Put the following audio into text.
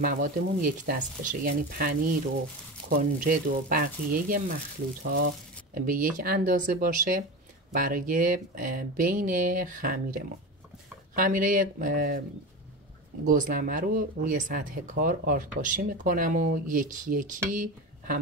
موادمون یک دست بشه، یعنی پنیر و کنجد و بقیه مخلوط ها به یک اندازه باشه برای بین خمیرمون. خمیره گزلمه رو روی سطح کار آردپاشی می‌کنم و یکی یکی.